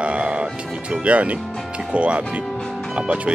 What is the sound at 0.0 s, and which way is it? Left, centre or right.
Music, right.